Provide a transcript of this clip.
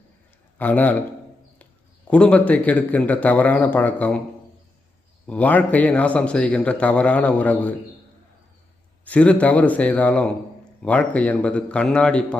ஆனால் குடும்பத்தை கெடுக்கின்ற தவறான பழக்கம், வாழ்க்கையை நாசம் செய்கின்ற தவறான உறவு, சிறு தவறு செய்தாலும் வாழ்க்கை என்பது கண்ணாடி.